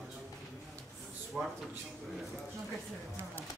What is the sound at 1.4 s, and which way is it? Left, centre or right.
Speech, centre.